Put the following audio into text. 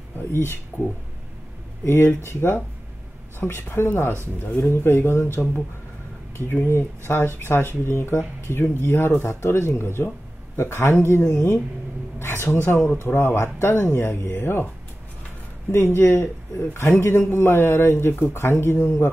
29, ALT가 38로 나왔습니다. 그러니까 이거는 전부 기준이 40, 41이니까 기준 이하로 다 떨어진 거죠. 그러니까 간 기능이 다 정상으로 돌아왔다는 이야기예요. 근데 이제 간 기능뿐만 아니라 이제 그 간 기능과